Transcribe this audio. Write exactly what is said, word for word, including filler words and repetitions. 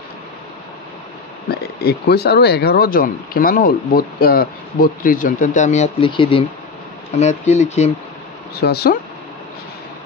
একৈছ আৰু এঘাৰজন কিমান হ'ল? বত্ৰিছজন। তেন্তে আমি ইয়াত লিখি দিম। আমি ইয়াত কি লিখিম চোৱাচোন।